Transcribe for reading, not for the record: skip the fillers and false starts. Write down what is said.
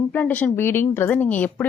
implantation ப்ளீடிங்கிறது நீங்கள் எப்படி